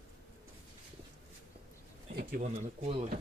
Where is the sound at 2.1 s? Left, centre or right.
Right.